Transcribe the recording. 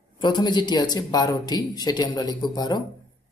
প্রথমে যেটি আছে 12টি, সেটি আমরা লিখব 12।